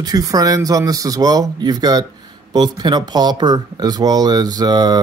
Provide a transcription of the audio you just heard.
Two front ends on this as well. You've got both pinup popper as well as